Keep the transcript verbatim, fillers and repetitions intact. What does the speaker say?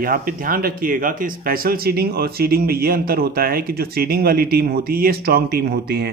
यहाँ पे ध्यान रखिएगा कि स्पेशल सीडिंग और सीडिंग में ये अंतर होता है कि जो सीडिंग वाली टीम होती है ये स्ट्रॉन्ग टीम होती है।